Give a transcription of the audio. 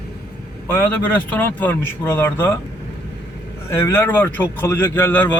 Bayağı da bir restoran varmış buralarda. Evler var, çok kalacak yerler var.